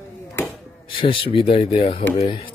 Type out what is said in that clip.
শেষ বিদায় দেয়া হবে।